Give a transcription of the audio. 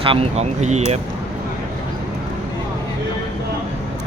คำของขยีครับ